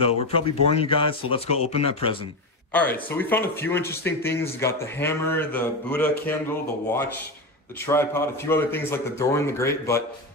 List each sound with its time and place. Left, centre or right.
0.0 s speech: centre
2.7 s speech: centre
7.8 s speech: centre